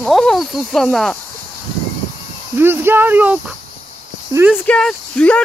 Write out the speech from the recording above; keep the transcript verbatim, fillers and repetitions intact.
Oh olsun sana. Rüzgar yok. Rüzgar. Rüzgar.